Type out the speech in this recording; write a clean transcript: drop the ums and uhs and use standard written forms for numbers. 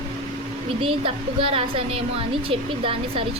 విధిని తప్పుగా రాశానేమో అని చెప్పి దాన్ని సరి.